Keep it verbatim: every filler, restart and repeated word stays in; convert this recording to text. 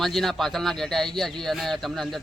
હનુમાનજીના પાછળના ગેટે આવી ગયા છીએ અને તમને અંદર.